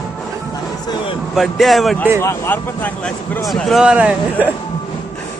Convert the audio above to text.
Birthday आहे, birthday. वार पण चांगला आहे, शुक्रवार आहे. शुक्रवार आहे.